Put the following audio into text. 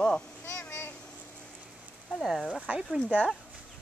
Cool. Hello. Hi, Brenda.